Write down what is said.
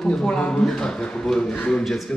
Popularny. Tak, jak byłem dzieckiem,